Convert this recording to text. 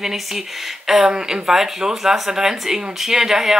Wenn ich sie im Wald loslasse, dann rennt sie irgendeinem Tier hinterher.